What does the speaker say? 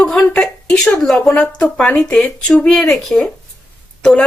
ঘন্টা ঈষৎ লবণাক্ত পানিতে চুবিয়ে রেখে তোলার।